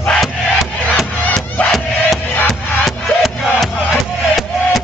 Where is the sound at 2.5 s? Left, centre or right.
Centre.